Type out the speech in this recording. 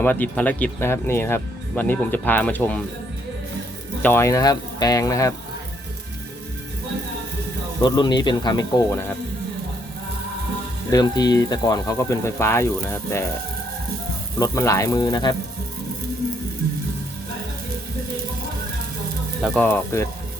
ว่าติดภารกิจนะครับนี่ครับ วันนี้ผมจะพามาชม จอยนะครับ แปลงนะครับ รถรุ่นนี้เป็นคาเมโก้นะครับ เดิมทีแต่ก่อนเขาก็เป็นไฟฟ้าอยู่นะครับ แต่ รถมันหลายมือนะครับ แล้วก็เกิด